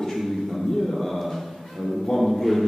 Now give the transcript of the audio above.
Чоловік там є, а вам зброї.